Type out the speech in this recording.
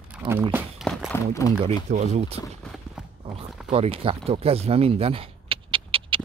Amúgy undorító az út. A karikáktól kezdve minden.